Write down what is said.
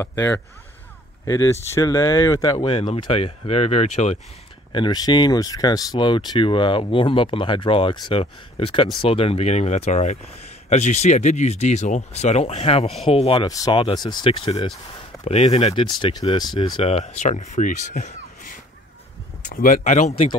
Out there, it is chilly with that wind, let me tell you, very, very chilly. And the machine was kind of slow to warm up on the hydraulics, so it was cutting slow there in the beginning, but that's all right. As you see, I did use diesel, so I don't have a whole lot of sawdust that sticks to this, but anything that did stick to this is starting to freeze. But I don't think the